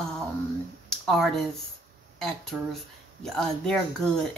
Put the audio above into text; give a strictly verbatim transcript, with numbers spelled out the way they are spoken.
Um, artists, actors, uh, they're good.